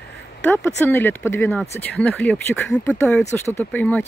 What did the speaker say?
Да, пацаны лет по 12 на хлебчик пытаются что-то поймать.